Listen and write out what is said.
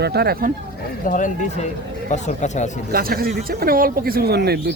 জোড়াটার এখন? ধরেন দিছে 500-র কাছাকাছি দিছে। কাছাকাছি দিচ্ছে, মানে অল্প কিছুর জন্য।